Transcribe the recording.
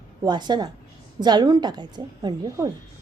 वासना जाळून टाकायचे म्हणजे होळी.